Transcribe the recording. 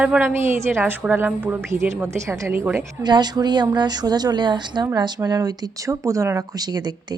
তারপর আমি এই যে রাস ঘোরালাম পুরো ভিড়ের মধ্যে ঠেলাঠেলি করে। রাস ঘুরিয়ে আমরা সোজা চলে আসলাম রাসমেলার ঐতিহ্য পুতনা রাক্ষসীকে দেখতে।